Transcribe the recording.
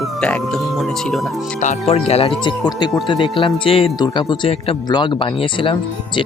করতে একদমই মনে ছিল না। তারপর গ্যালারি চেক করতে করতে দেখলাম যে দুর্গাপুজোয় একটা ব্লগ বানিয়েছিলাম।